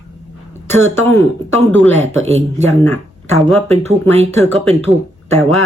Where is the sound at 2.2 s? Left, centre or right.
Right.